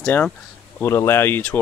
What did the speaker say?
Down would allow you to